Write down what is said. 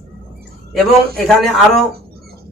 এবং এখানে আরো।